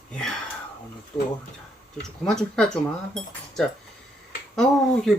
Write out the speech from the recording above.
이야, 오늘 또, 자, 좀 그만 좀 해라 좀. 아, 진짜. 아우, 이게.